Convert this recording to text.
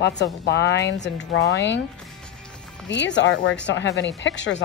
Lots of lines and drawing. These artworks don't have any pictures